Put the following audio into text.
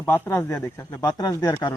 বাতরাজ দেওয়া দেখছি, আসলে বাতরাজ দেওয়ার কারণ।